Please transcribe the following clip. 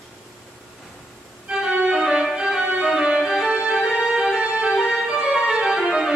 (no speech)